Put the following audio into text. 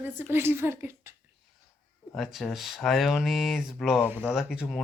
Municipality market. আচ্ছা, সায়নিস blog, দাদা কিছু।